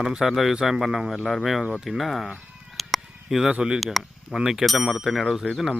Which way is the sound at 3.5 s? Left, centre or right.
Centre.